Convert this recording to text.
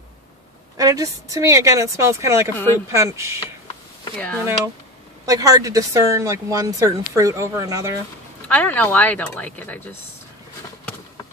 And it just, to me, again, it smells kind of like a fruit punch. Yeah. You know? Like hard to discern like one certain fruit over another. I don't know why I don't like it. I just...